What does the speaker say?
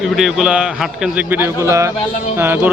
ভিডিওগুলা, হাটকেন্দ্রিক ভিডিওগুলা, গরু।